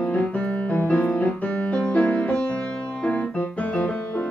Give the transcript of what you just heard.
(no speech)